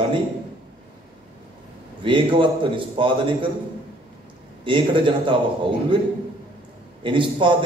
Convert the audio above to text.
වේගවත්ව නිෂ්පාදනය කරන, ඒකට ජනතාව හවුල් වෙන, ඒ නිෂ්පාදනය.